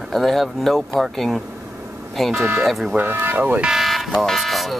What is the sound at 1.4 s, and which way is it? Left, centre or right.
Vehicle, right.